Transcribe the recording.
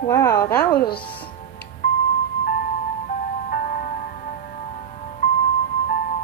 Wow, that was...